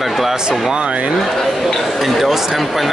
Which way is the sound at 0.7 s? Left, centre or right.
Right.